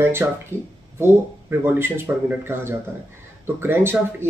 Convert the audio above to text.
Crankshaft की, वो revolutions पर मिनट कहा जाता है। तो क्रैंकशाफ्ट